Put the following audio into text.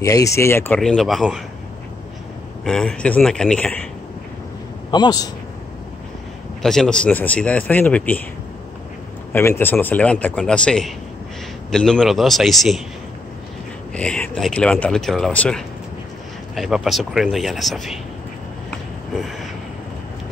Y ahí sí ella corriendo bajo. Ah, sí es una canija. Vamos. Está haciendo sus necesidades, está haciendo pipí. Obviamente eso no se levanta. Cuando hace del número 2, ahí sí. Hay que levantarlo y tirarlo a la basura. Ahí va, pasó corriendo ya la Sofi.